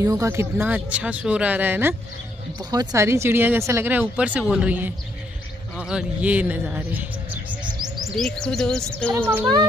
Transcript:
चिड़ियों का कितना अच्छा शोर आ रहा है ना, बहुत सारी चिड़िया जैसा लग रहा है ऊपर से बोल रही हैं। और ये नज़ारे देखो दोस्तों।